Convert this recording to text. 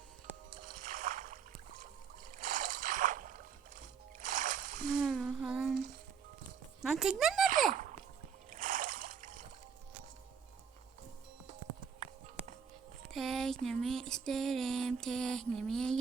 Hadi bakalım. Lan tekne nerede? Teknemi isterim, teknemi.